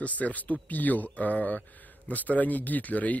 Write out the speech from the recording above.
СССР вступил на стороне Гитлера.